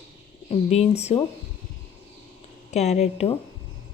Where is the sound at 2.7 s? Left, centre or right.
Left.